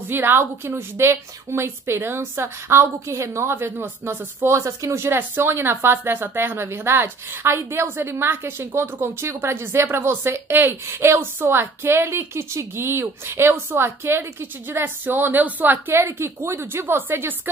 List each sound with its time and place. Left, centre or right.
0.1 s a woman's voice: right
4.9 s a woman's voice: right
15.9 s a woman's voice: right